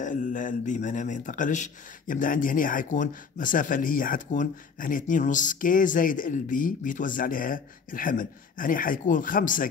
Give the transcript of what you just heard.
ال beam هنا ما ينتقلش. يبدا عندي هنا حيكون مسافة اللي هي حتكون هنا 2.5 K زائد LB بيتوزع عليها الحمل. هنا حيكون 5.